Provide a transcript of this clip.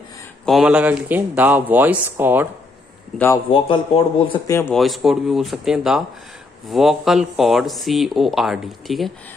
Comma लगा के लिखें the voice cord, the vocal cord बोल सकते हैं, वॉइस कॉर्ड भी बोल सकते हैं, the vocal cord CORD, ठीक है।